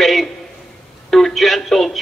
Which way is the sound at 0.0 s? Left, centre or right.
Centre.